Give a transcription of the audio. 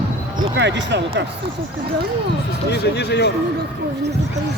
Лука, иди сюда, Лука. Ниже, ниже, Егор.